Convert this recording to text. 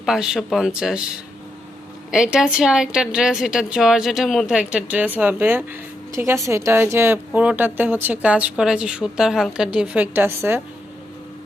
550। এটা আছে আরেকটা ড্রেস, এটা জর্জেটের মধ্যে একটা ড্রেস হবে, ঠিক আছে। এটা যে পুরোটাতে হচ্ছে কাজ করা, যে সুতার হালকা ডিফেক্ট আছে।